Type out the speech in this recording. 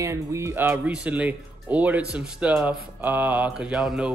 And we recently ordered some stuff because y'all know